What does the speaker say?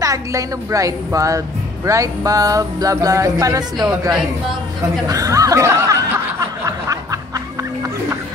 Tagline ng Bright Bulb. Bright Bulb, blah, blah. Kami, Para slogan. Kami, kami.